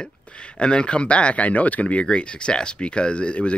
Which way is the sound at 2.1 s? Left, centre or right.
Left.